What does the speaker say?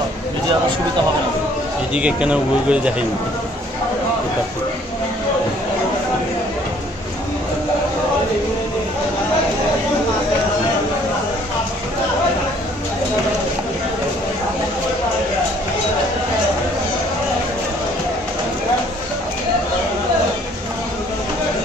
যদি আরো সুবিধা হবে না। এদিকে কেন ঘুরে ঘুরে দেখাই।